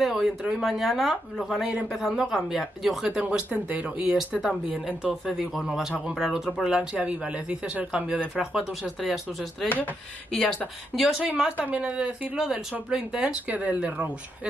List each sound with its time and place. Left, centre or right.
0.0 s speech: centre
3.1 s speech: right
5.4 s speech: centre
9.1 s speech: centre
11.5 s speech: right
12.4 s speech: centre
13.5 s speech: right